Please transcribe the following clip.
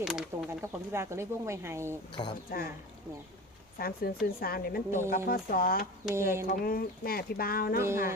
ขนั้นตรงกันกับของพี่บ่าวก็เลยวงไว้ให้ ครับ จ้า เนี่ย 3003เนี่ยมันตรงกับพศเกิดของแม่พี่บ่าวเนาะค่ะ